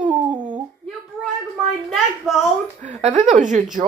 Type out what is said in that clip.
You broke my neck bone. I think that was your jaw.